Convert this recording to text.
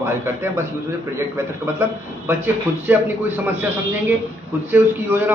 करते हैं। बस use project method का मतलब बच्चे खुद से अपनी कोई समस्या समझेंगे, खुद से उसकी योजना।